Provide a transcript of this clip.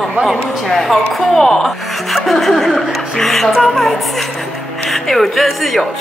我帮你录起来。好酷哦！超白痴！哎，我觉得是有。